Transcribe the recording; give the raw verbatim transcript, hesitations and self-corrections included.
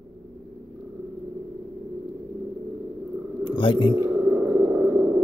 Lightning.